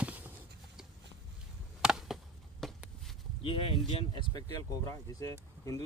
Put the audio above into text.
ये है Indian spectacled cobra, जिसे हिंदू।